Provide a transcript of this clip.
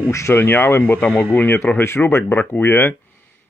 Uszczelniałem, bo tam ogólnie trochę śrubek brakuje.